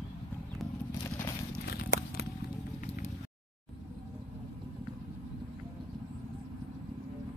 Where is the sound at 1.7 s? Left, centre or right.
Left.